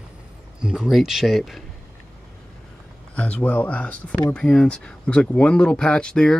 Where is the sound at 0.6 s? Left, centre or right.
Centre.